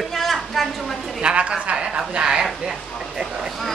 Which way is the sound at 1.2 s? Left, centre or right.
Right.